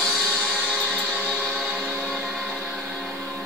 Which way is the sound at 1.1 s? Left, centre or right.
Centre.